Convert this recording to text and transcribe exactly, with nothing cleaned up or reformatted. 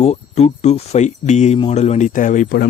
Two two five D I model வண்டி தேவைப்படும்.